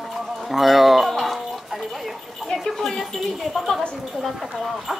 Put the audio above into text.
おはよう。薬局は休みでパパが仕事だったから。